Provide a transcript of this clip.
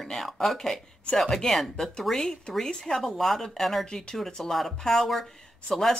Now. Okay, so again, the threes have a lot of energy to it. It's a lot of power. Celeste.